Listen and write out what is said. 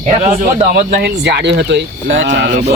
એના ફૂંકમાં દમ જ નહીં, જાડ્યો હતો એ. એટલે ચાલો.